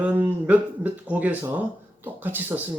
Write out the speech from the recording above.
몇 곡에서 똑같이 썼습니다.